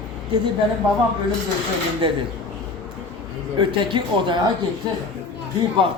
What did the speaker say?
Dedi benim babam ölüm döşeğindedir. Öteki odaya gitti. Bir bak.